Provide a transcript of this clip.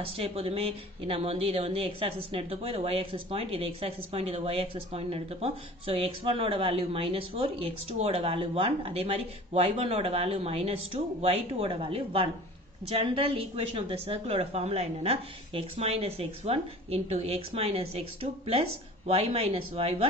First எப்போதுமே நம்ம வந்து இதை வந்து எக்ஸ் ஆக்சிஸ்னு எடுத்துப்போம், இதை Y axis point, இதை X axis point, இதை Y axis point எடுத்துப்போம். ஸோ எக்ஸ் ஒன்னோட வேல்யூ -4, எக்ஸ் டூவோட வேல்யூ 1, அதே மாதிரி ஒய் ஒன்னோட வேல்யூ -2, ஒய் டூவோட value 1. General equation of the சர்க்கிளோட formula என்னன்னா x minus x1 into x minus x2 plus y minus y1.